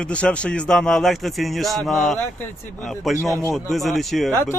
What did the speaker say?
Дешевша їзда на електриці, ніж Так, на електриці буде дешевше пальному дизелі чи Та то.